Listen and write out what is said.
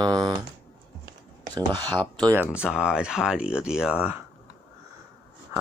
成個盒都印晒 Tiny 嗰啲啦。